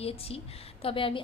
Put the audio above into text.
দিয়েছি, তবে আমি।